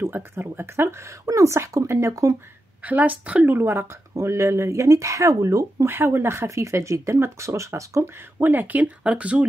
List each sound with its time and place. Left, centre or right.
0.0 s speech: right
1.2 s speech: right
2.8 s speech: right
3.5 s speech: right
4.1 s speech: right
5.9 s speech: right
8.4 s speech: right